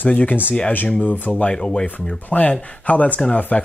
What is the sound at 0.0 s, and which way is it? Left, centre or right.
Speech, left.